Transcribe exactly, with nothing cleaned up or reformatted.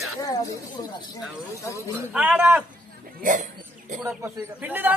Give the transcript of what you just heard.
ஆடா. பின்னுதான்.